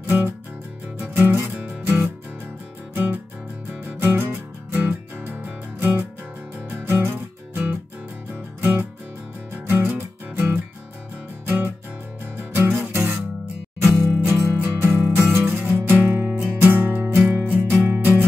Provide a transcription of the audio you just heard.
(no speech)